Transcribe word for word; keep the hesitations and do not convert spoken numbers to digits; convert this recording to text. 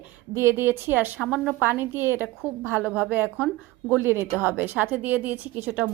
দিয়ে দিয়েছি আর সামান্য পানি দিয়ে এটা খুব ভালোভাবে এখন গলিয়ে নিতে হবে। সাথে দিয়ে দিয়েছি কিছুটা।